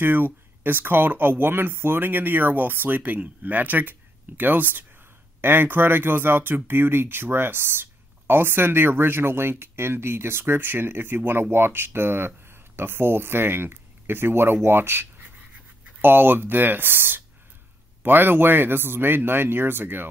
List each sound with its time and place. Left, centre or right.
0.0 s speech: right